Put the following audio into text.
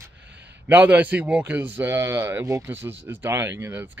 Now that I see wokeness is dying and it's